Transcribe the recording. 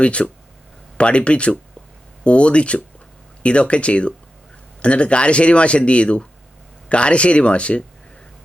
പഠിപ്പിച്ചു, ഓദിച്ചു, ഇതൊക്കെ ചെയ്തു. എന്നിട്ട് കാരശ്ശേരി മാഷ് എന്ത് ചെയ്തു? കാരശ്ശേരി മാഷ്